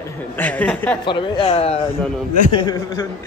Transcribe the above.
Follow me? No.